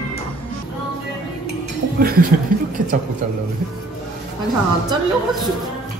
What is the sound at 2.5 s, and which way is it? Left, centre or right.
Speech, right.